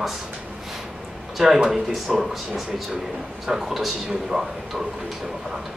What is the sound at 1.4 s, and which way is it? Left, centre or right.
Speech, centre.